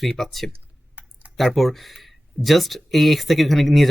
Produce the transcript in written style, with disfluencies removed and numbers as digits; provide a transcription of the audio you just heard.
3 পাচ্ছি। তারপর জাস্ট এই এক্স থেকে ওখানে নিয়ে।